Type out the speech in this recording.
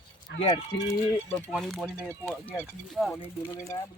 ઘેરથી પોણી બોની લઈ, ઘેરથી પોણી ડોલો લઈને આવ્યા.